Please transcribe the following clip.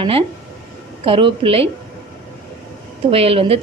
கருவேப்பிலை துவையல் வந்து.